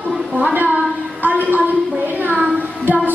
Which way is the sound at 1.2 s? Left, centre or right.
Right.